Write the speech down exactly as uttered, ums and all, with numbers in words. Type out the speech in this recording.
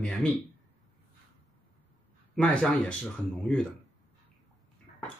绵密，麦香也是很浓郁的。